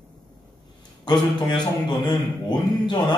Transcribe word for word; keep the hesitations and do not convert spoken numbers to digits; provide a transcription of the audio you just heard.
그것을 통해 성도는 온전한